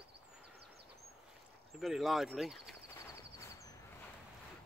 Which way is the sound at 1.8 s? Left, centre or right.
Centre.